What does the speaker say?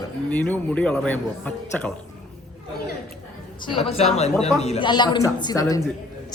നീനു മുടി കളർ ചെയ്യാൻ പോവാ, പച്ച കളർ. പച്ച, മഞ്ഞ, നീല. എല്ലാം കൂടി മിക്സ് ചെയ്തിട്ട്. ചലഞ്ച്.